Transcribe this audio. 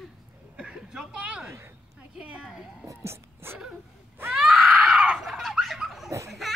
Jump on! I can't.